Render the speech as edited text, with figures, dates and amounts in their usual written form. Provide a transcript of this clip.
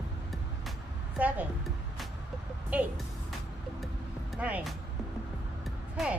7, 8, 9, 10.